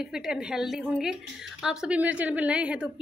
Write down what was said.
Fit and healthy होंगे। आप सभी मेरे चैनल पर नए हैं तो।